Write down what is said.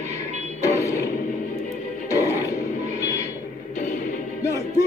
No.